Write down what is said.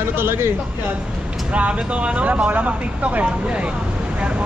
Ano talaga eh. Grabe to ano. Wala, bawal mag-TikTok eh.